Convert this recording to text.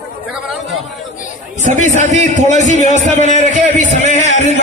सभी साथी थोड़ा सी व्यवस्था बनाए रखे, अभी समय है अरविंद।